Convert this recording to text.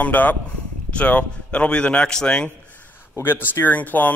Up. So that'll be the next thing. We'll get the steering plumb.